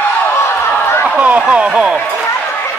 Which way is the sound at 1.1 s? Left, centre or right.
Right.